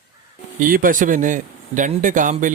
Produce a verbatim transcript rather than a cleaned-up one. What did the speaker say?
ഈ പശുവിന് രണ്ട് കാമ്പിൽ.